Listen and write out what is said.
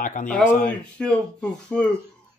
On the outside. I would still prefer.